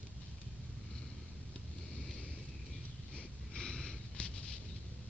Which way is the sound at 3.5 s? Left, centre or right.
Centre.